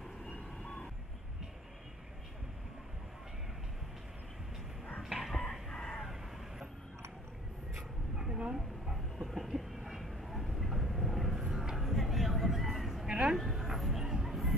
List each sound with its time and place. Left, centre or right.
0.6 s vehicle: centre
5.3 s chicken: centre
7.7 s writing: centre
8.5 s a sound: centre
9.8 s vehicle: centre
12.4 s music: centre
13.0 s a sound: centre
13.4 s music: centre